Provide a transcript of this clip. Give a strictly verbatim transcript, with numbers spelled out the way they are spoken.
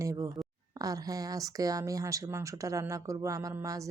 নেব। আর হ্যাঁ, আজকে আমি হাঁসের মাংসটা রান্না করব। আমার মা।